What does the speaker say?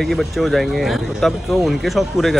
कि बच्चे हो जाएंगे तो तब तो उनके शौक पूरे।